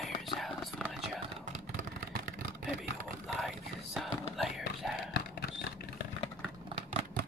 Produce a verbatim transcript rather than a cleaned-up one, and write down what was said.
Layer sounds for my channel. Maybe you would like some layer sounds.